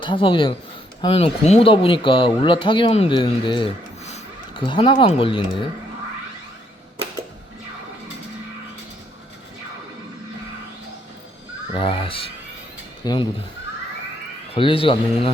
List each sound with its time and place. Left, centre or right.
0.0 s speech: left
11.7 s speech: left
14.5 s speech: left